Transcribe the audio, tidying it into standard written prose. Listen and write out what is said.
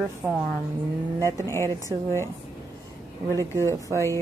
Form, nothing added to it. Really good for you.